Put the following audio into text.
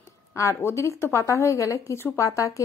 আর অতিরিক্ত পাতা হয়ে গেলে কিছু পাতাকে